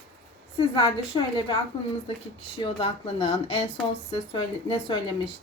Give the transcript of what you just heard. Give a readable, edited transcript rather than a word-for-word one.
Sizler de şöyle bir aklınızdaki kişiye odaklanın. En son size ne söylemişti?